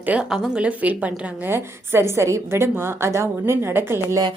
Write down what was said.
அவங்களும் ஃபீல் பண்றாங்க. சரி சரி விடுமா, அதான் ஒன்றும் நடக்கலைல்ல.